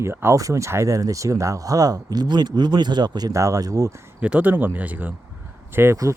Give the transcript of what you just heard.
9시면 자야 되는데 지금 나 화가 울분이 터져갖고 지금 나와가지고 이거 떠드는 겁니다. 지금 제 구독.